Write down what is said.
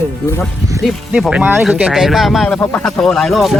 ดูนะครับนี่ผมมานี่คือเกรงใจป้ามากแล้วเพราะป้าโทรหลายรอบแล้ว